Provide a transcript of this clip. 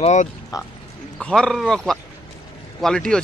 ଘରର କ୍ୱାଲିଟି ଅଛେ।